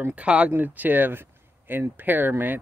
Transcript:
From cognitive impairment.